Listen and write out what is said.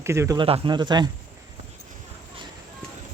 नक्कीच यूट्यूबला टाकणारच आहे.